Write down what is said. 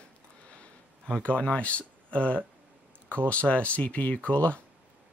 And we've got a nice Corsair CPU cooler.